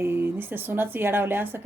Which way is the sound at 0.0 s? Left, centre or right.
Right.